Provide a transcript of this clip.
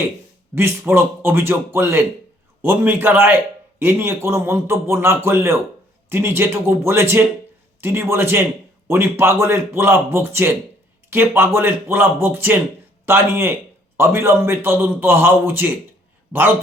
বিস্ফোরক অভিযোগ করলেন। অম্বিকা রায় এ নিয়ে কোনো মন্তব্য না করলেও তিনি যেটুকু বলেছেন, তিনি বলেছেন উনি পাগলের প্রলাপ বকছেন। কে পাগলের প্রলাপ বকছেন তা নিয়ে অবিলম্বে তদন্ত হওয়া উচিত। ভারত।